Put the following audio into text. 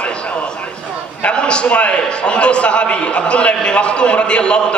এমন সময় অন্ধ সাহাবী আব্দুল্লাহ ইবনে মাখতুম রাদিয়াল্লাহু।